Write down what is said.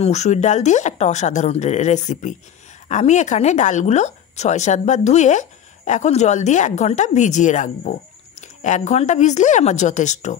মুসুরির ডাল দিয়ে একটা অসাধারণ রেসিপি। আমি এখানে ডালগুলো 6-7 বার ধুয়ে এখন জল দিয়ে 1 ঘন্টা ভিজিয়ে রাখবো। 1 ঘন্টা ভিজলেই আমার যথেষ্ট।